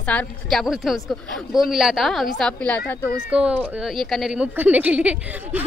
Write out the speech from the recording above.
सार क्या बोलते हैं उसको, वो मिला था, अभिशाप मिला था, तो उसको ये करने, रिमूव करने के लिए।